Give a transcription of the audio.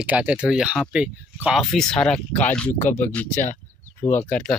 आते थे। यहाँ पे काफ़ी सारा काजू का बगीचा हुआ करता।